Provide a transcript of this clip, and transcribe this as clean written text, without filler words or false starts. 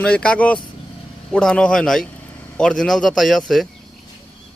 এই কাগজ উঠানো হয় নাই, অরিজিনাল যাতাই আছে।